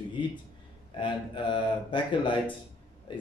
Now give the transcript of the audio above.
To heat, and Bakelite is